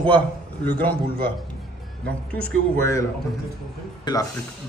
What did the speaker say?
On voit le grand boulevard. Donc tout ce que vous voyez là, l'Afrique.